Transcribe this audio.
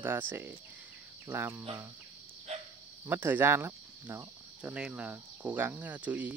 Ta sẽ làm mất thời gian lắm. Đó, cho nên là cố gắng chú ý.